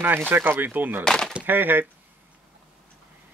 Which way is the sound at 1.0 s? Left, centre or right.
Centre.